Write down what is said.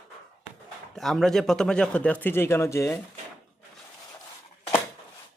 আমরা যে প্রথমে যে দেখছি যে এখানে যে।